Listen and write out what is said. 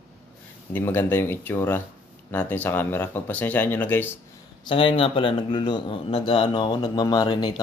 Hindi maganda yung itsura natin sa camera. Pagpasensyaan nyo na guys. Sa ngayon nga pala, nagmamarinate.